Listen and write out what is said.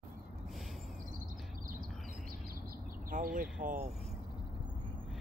Howley Hall.